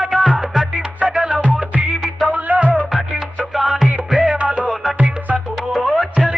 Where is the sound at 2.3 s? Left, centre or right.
Right.